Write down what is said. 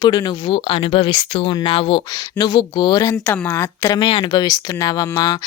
ఇప్పుడు నువ్వు అనుభవిస్తూ ఉన్నావు. నువ్వు గోరంత మాత్రమే అనుభవిస్తున్నావమ్మా.